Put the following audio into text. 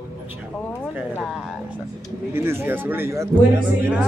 Hola. Vienes de azul y yo a tu lado, mira.